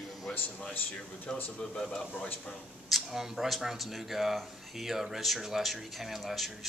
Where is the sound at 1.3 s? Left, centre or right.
Centre.